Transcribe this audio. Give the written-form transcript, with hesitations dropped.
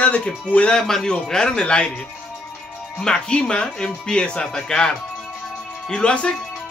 De que pueda maniobrar en el aire, Makima empieza a atacar. Y lo hace.